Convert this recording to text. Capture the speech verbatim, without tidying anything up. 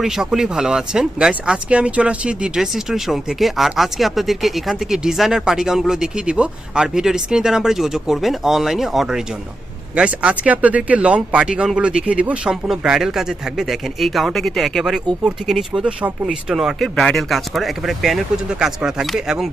করি সকলেই ভালো আছেন। গাইস, আজকে আমি চলে আসছি দি dress story showroom থেকে। আর আজকে আপনাদেরকে এখান থেকে ডিজাইনার পার্টি গাউনগুলো দেখিয়ে দিব। আর ভিডিওর স্ক্রিনে দেওয়া নাম্বারে যোগাযোগ করবেন অনলাইনে অর্ডারের জন্য। গাইস, আজকে আপনাদেরকে লং পার্টি গাউনগুলো দেখিয়ে দিব, সম্পূর্ণ ব্রাইডাল কাজে থাকবে। দেখেন, এই গাউনটা কিন্তু একেবারে উপর থেকে নিচ পর্যন্ত সম্পূর্ণ স্টোন ওয়ার্কের ব্রাইডাল কাজ করা, একেবারে প্যানেল পর্যন্ত কাজ করা থাকবে এবং।